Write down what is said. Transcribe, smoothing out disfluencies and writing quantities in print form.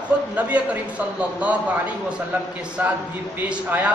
खुद नबी करीम सल्लल्लाहु अलैहि वसल्लम के साथ भी पेश आया।